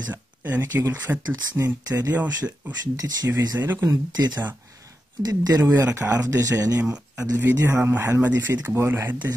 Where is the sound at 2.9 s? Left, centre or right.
Right.